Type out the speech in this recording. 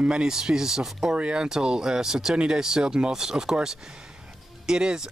Many species of Oriental Saturniidae silk moths. Of course, it is